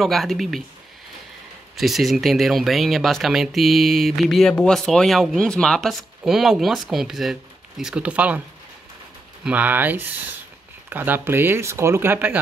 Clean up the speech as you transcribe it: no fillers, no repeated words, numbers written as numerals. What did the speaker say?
Jogar de Bibi. Não sei se vocês entenderam bem, é basicamente Bibi é boa só em alguns mapas com algumas comps, é isso que eu tô falando. Mas cada player escolhe o que vai pegar.